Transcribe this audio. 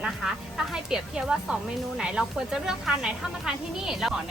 นะคะ ถ้าให้เปรียบเทียบว่า 2 เมนูไหนเราควรจะเลือกทานไหนถ้ามาทานที่นี่แล้วขอ